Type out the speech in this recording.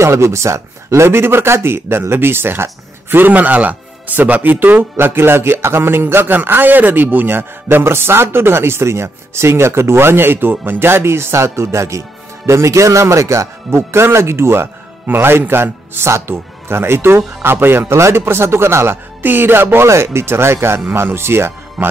Yang lebih besar, lebih diberkati, dan lebih sehat. Firman Allah, sebab itu laki-laki akan meninggalkan ayah dan ibunya dan bersatu dengan istrinya, sehingga keduanya itu menjadi satu daging. Demikianlah mereka bukan lagi dua, melainkan satu. Karena itu, apa yang telah dipersatukan Allah tidak boleh diceraikan manusia.